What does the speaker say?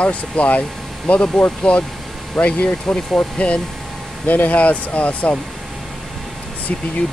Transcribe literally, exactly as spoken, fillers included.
Power supply, motherboard plug right here, twenty-four pin. Then it has uh, some C P U.